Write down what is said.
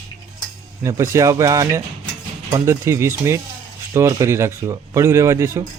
ને પછી આપણે આને 15થી 20 મિનિટ સ્ટોર કરી રાખશું, પડ્યું રહેવા દઈશું.